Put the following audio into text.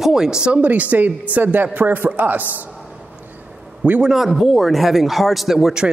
Point, somebody said that prayer for us. We were not born having hearts that were